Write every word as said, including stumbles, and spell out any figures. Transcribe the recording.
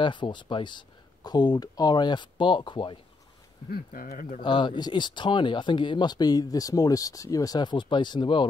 Air Force base called R A F Barkway. I've never heard of it. Uh, it's, it's tiny. I think it must be the smallest U S Air Force base in the world.